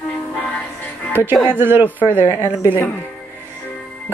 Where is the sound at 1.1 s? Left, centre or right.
Right.